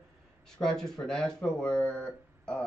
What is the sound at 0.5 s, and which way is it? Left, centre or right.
Speech, centre.